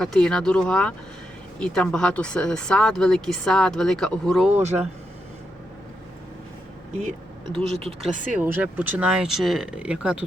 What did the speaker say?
Хатина дорога, і там багато сад, великий сад, велика огорожа. І дуже тут красиво, вже починаючи, яка тут.